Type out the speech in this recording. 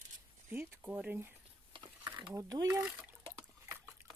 Під корінь. Годуємо.